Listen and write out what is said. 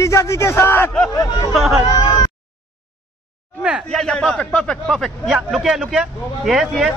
जीजा जी के साथ। Yeah, perfect, perfect, perfect. Yeah, look here, look here. Yes.